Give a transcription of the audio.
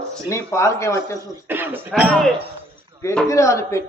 నీ పాలకేమచ్చే చూసుకున్నాను. పెద్దిరాజు పెట్టి.